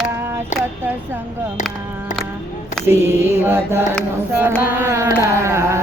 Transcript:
સતસંગમાં. Shiv Dhanush બાણા.